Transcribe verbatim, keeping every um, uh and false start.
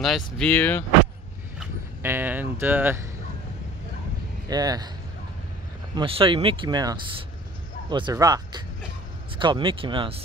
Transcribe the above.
Nice view, and uh, yeah, I'm gonna show you Mickey Mouse. Well, it's a rock. It's called Mickey Mouse.